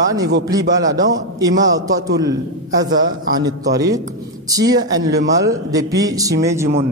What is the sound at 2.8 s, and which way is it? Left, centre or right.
Speech, right.